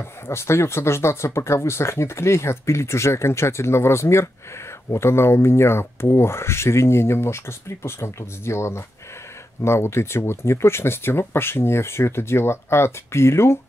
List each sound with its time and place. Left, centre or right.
0.3 s speech: left